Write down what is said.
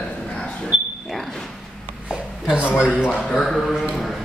Master. Yeah. Depends on whether you want a darker room or.